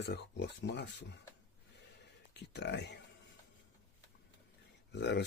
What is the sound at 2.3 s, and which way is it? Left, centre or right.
Speech, left.